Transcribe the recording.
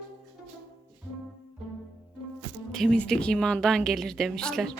Temizlik imandan gelir demişler.